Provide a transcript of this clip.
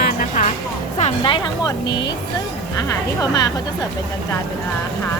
นะคะ สั่งได้ทั้งหมดนี้ ซึ่งอาหารที่เขามาเขาจะเสิร์ฟเป็นจานๆเป็นราคา